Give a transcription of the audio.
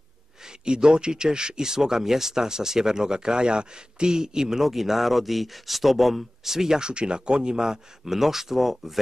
I doći ćeš iz svoga mjesta sa sjevernoga kraja, ti i mnogi narodi s tobom, svi jašući na konjima, mnoštvo.